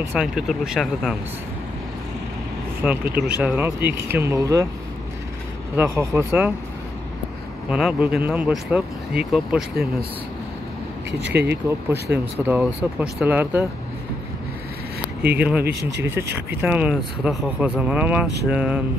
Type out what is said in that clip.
Sankt-Peterburg shahridamiz. Sankt-Peterburg shahridamiz. 2 kun bo'ldi. Xudo xohlasa, mana bugundan boshlab yuk olib boshlaymiz. Kechga yuk olib boshlaymiz, xudo xohlasa. Pochtalarda 25-gacha chiqib ketamiz, xudo xohlasa. Mana mashin.